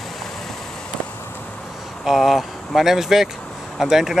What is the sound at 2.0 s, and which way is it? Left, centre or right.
Speech, centre.